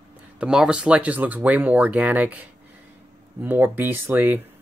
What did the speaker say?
The Marvel Select just looks way more organic, more beastly.